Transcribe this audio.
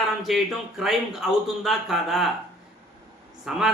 చేయటం క్రైమ్ అవుతుందా కాదా?